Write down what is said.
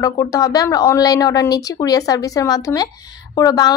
করতে হবে। আমরা অনলাইনে অর্ডার নিচ্ছি কুরিয়ার সার্ভিসের মাধ্যমে পুরো বাংলা।